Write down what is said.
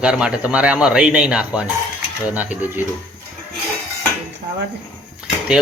વઘાર માટે તમારે આમાં રઈ નહીં નાખવાની. હવે નાખી દો જીરું. ખાવા દે. તેલ.